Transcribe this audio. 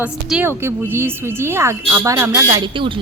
কষ্টে ওকে বুঝিয়ে সুঝিয়ে আবার আমরা গাড়িতে উঠলাম।